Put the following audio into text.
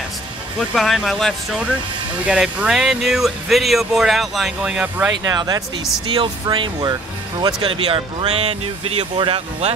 Look behind my left shoulder, and we got a brand new Videoboard outline going up right now. That's the steel framework for what's going to be our brand new video board out in left.